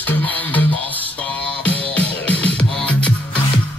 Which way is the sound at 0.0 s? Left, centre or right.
Centre.